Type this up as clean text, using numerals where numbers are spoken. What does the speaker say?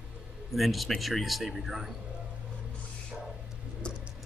And then just make sure you save your drawing.